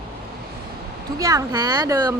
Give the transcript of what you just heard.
ทุกอย่างแท้เดิม